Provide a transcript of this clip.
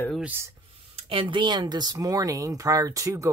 And then this morning, prior to